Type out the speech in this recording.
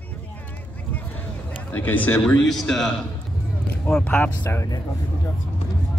Like I said, we're used to Or a pop star in it.